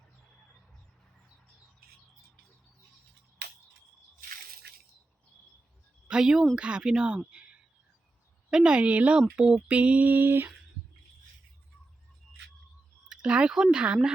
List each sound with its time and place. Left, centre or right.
6.1 s speech: centre
7.3 s a sound: centre
8.4 s speech: centre; by 10.5 s right
13.1 s speech: centre